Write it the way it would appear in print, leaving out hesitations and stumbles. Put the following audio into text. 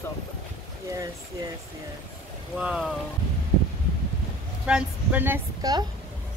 Up. Yes, yes, yes. Wow. Francesca.